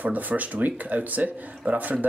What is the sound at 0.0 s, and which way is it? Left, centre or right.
Speech, right.